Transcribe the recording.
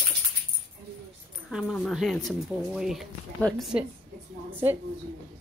Hi, Mama, handsome boy. Look, sit. Sit.